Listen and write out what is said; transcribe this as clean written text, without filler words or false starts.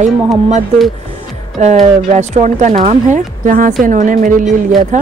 Mohammad restaurant का नाम है, जहाँ से इन्होंने मेरे लिए लिया था।